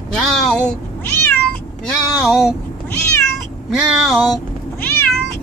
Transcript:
Meow. Meow. Meow.